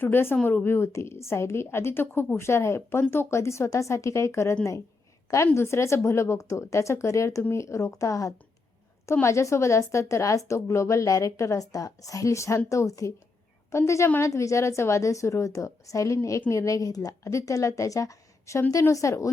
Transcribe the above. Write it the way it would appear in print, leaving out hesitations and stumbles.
स्टुडिओसमोर उभी होती. सायली, आदित्य खूप हुशार आहे, पण तो कधी स्वतःसाठी काही करत नाही. कायम दुसऱ्याचं भलं बघतो. त्याचं करिअर तुम्ही रोखता आहात. तो माझ्यासोबत असता तर आज तो ग्लोबल डायरेक्टर असता. सायली शांत होती, पण तिच्या मनात विचाराचं वादळ सुरू होतं. सायलीने एक निर्णय घेतला. आदित्यला त्याच्या क्षमतेनुसार.